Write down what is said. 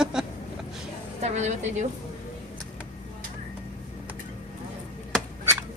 Is that really what they do?